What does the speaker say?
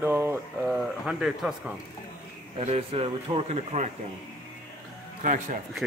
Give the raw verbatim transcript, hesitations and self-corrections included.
Uh, Hyundai Tucson. It is uh, we're torquing the crank down. Crankshaft. Okay.